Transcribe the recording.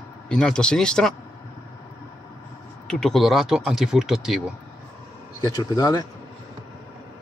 In alto a sinistra, tutto colorato, antifurto attivo. Schiaccio il pedale.